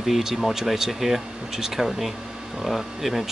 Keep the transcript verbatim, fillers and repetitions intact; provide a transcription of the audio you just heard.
V demodulator here, which is currently got an image.